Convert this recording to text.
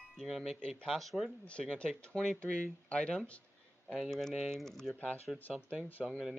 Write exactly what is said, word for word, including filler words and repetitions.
You're gonna make a password. So you're gonna take twenty-three items and you're gonna name your password something. So I'm gonna